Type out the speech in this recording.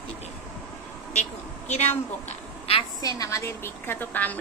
দিবে। দেখুন কিরাম বোকা। আসছেন আমাদের বিখ্যাত।